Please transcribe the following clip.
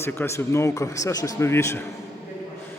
Якась обновка, все щось новіше.